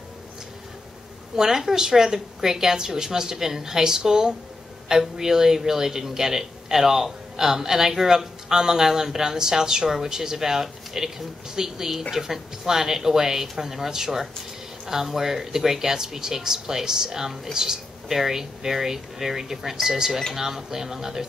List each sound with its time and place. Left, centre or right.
1.5 s a man's voice: centre
18.0 s a man's voice: centre